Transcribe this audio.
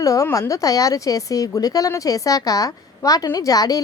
మందు తయారు చేసి గుళికలను చేశాక వాటిని జాడీ.